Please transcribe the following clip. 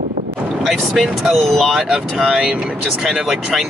I've spent a lot of time just kind of like trying